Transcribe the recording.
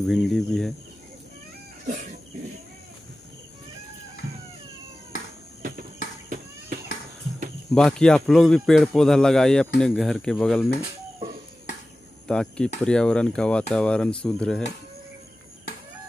भिंडी भी है। बाकी आप लोग भी पेड़ पौधा लगाइए अपने घर के बगल में, ताकि पर्यावरण का वातावरण शुद्ध रहे।